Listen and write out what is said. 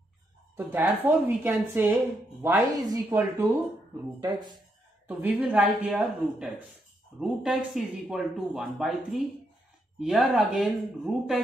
So therefore we can say y is equal to root x. So we will write here root x. Root x is equal to 1 by 3. Here again root x.